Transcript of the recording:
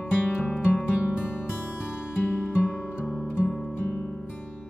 (no speech)